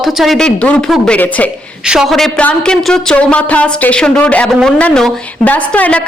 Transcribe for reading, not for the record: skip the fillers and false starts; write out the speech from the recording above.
পথচারীদের দুর্ভোগ বেড়েছে। শহরের প্রাণকেন্দ্র চৌমাথা, স্টেশন রোড এবং অন্যান্য ব্যস্ত এলাকা।